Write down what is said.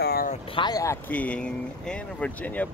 Are kayaking in Virginia.